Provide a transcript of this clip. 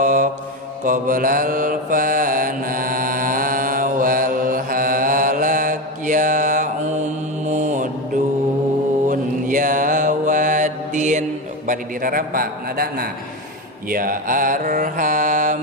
Qoblal fana wal halak ya ummudun ya wadin. Bari dirarampak nadana. Ya arham.